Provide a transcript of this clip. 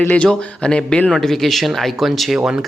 લેજો અને bell notification icon છે ઓન.